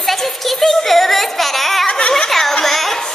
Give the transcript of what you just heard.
Such as kissing boo-boos better, helping with homework.